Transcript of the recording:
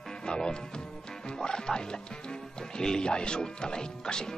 Talon portaille, kun hiljaisuutta leikkasi.